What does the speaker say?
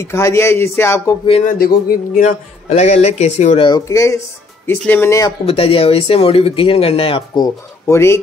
दिखा दिया है, जिससे आपको फिर ना देखो कि ना अलग अलग कैसे हो रहा है। ओके गाइस, इसलिए मैंने आपको बता दिया है, इसे मॉडिफिकेशन करना है आपको। और एक।